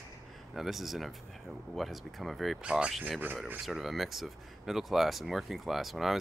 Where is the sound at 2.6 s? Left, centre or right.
Centre.